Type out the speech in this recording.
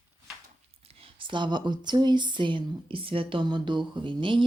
Слава Отцю і Сину, і Святому Духові, нині.